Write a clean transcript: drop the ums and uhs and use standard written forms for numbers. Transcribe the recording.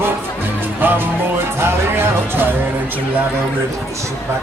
Mambo Italiano, try an enchilada with fish.